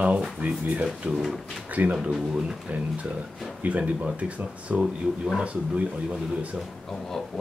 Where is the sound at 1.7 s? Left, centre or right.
Right.